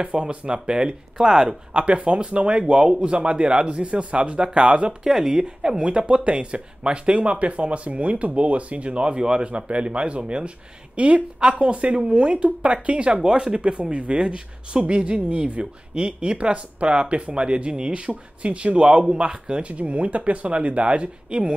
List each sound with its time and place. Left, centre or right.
0.0 s speech: right
1.1 s speech: right
1.7 s speech: right
2.7 s speech: right
5.0 s speech: centre
5.3 s speech: right
13.2 s speech: right
13.6 s speech: right
19.6 s speech: right